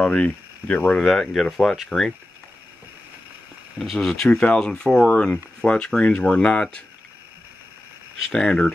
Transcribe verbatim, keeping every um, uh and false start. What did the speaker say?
Probably get rid of that and get a flat screen. This is a two thousand four, and flat screens were not standard.